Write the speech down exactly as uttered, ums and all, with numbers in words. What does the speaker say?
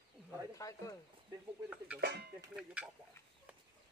ថៃក៏ ទេមុខវាទៅតិចទៅទេភ្នែកវាប៉ក់ប៉ក់។